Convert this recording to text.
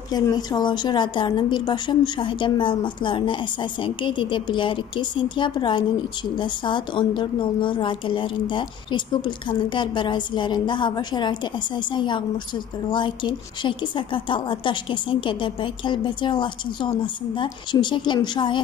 Doppler meteoroloji radarının birbaşa müşahidə məlumatlarına əsasən qeyd edə bilərik ki, sentyabr ayının 3-də saat 14:00 radələrində Respublikanın qərb ərazilərində hava şəraiti əsasən yağmursuzdur. Lakin Şəki, Zaqatala, Daşkəsən, Gədəbəy, Kəlbəcər, Laçın zonasında şimşəklə müşayiət.